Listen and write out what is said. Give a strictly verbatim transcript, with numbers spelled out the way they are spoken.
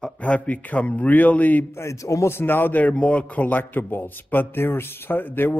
have become really, it's almost now they're more collectibles, but they were, they were.